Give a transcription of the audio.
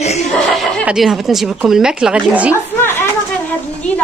غادي نهبط نجيب لكم الماكلة، غادي نجي. أصلا أنا غير هاد الليلة.